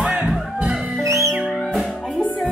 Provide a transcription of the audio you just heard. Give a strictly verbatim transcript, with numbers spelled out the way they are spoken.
Are you serious?